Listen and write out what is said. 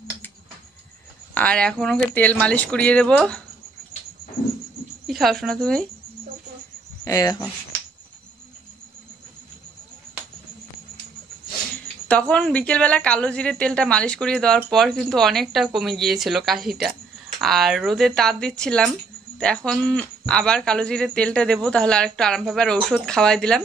আর এখন ওকে তেল মালিশ করিয়ে দেবো। কি খাও শোনা তুমি? এই দেখো, তখন বিকেলবেলা কালো জিরে তেলটা মালিশ করিয়ে দেওয়ার পর কিন্তু অনেকটা কমে গিয়েছিল কাশিটা। আর রোদে তাপ দিচ্ছিলাম, তো এখন আবার কালো জিরে তেলটা দেবো, তাহলে আর একটু আরাম পাবে। আর ঔষধ খাওয়াই দিলাম।